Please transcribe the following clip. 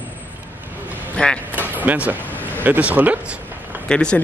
Mensen, het is gelukt. Kijk, dit zijn